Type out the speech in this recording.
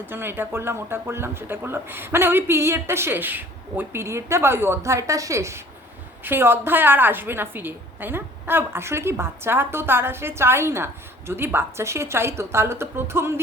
জন্য এটা করলাম, ওটা করলাম, সেটা করলাম, মানে ওই পিরিয়ডটা শেষ, ওই পিরিয়ডটা বা ওই অধ্যায়টা শেষ, সেই অধ্যায় আর আসবে না ফিরে, তাই না? আসলে কি বাচ্চা তো তারা সে চাই না। যদি বাচ্চা সে চাইতো তাহলে তো প্রথম।